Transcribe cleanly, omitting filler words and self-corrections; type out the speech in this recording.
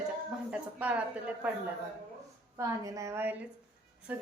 त्याच्यात भांड्याचा पाळा तर लय पडलाय बघा, पाणी नाही वाहिलेच.